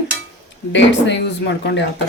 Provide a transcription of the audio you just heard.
ಡೇಟ್ಸ್ನ use ಮಾಡ್ಕೊಂಡು ಯಾವ ಥರ.